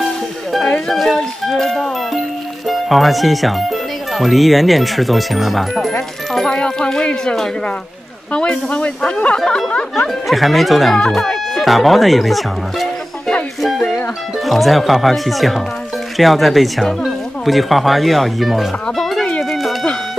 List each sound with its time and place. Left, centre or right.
0.8 s speech: centre
6.3 s speech: centre
9.9 s speech: centre
11.0 s speech: centre
11.6 s speech: centre
13.6 s music: centre
14.4 s speech: centre
18.9 s music: centre